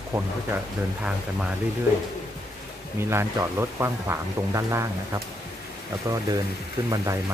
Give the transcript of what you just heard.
คนก็จะเดินทางกันมาเรื่อยๆ มีลานจอดรถกว้างขวางตรงด้านล่างนะครับ แล้วก็เดินขึ้นบันไดมา